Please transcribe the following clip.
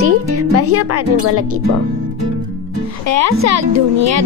বাহিৰৰ পৰা আনিব লাগিব। এয়া চাওক, ধুনীয়া।